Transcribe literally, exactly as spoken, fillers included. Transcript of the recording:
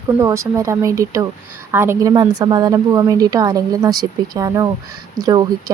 ദോഷം വരാൻ വേണ്ടിയിട്ടോ ആരെങ്കിലും മനസ്സമാധാനം പോകാൻ വേണ്ടിയിട്ടോ ആരെങ്കിലും നശിപ്പിക്കാനോ ദ്രോഹിക്കാനോ.